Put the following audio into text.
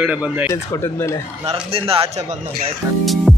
ಬಂದೆ ಕೊಟ್ಟದ್ಮೇಲೆ ನರಕದಿಂದ ಆಚೆ ಬಂದಂಗಾಯ್ತು.